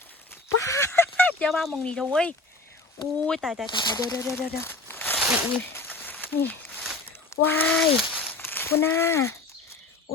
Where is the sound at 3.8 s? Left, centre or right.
Left.